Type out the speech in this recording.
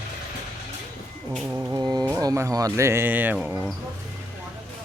โอ้ มาฮอดแล้ว